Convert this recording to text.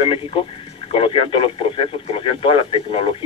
De México, conocían todos los procesos, conocían toda la tecnología.